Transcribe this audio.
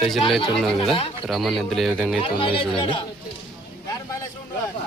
సైజుల్లో అయితే ఉన్నాయి కదా. రామన్న ఎద్దులు ఏ విధంగా అయితే ఉన్నాయో చూడండి.